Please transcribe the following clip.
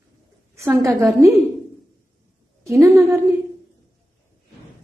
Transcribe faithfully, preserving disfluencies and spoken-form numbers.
शङ्का गर्ने? किन नगर्ने?